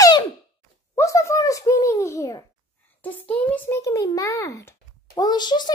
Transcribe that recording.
What's the fun of screaming in here? This game is making me mad. Well, it's just a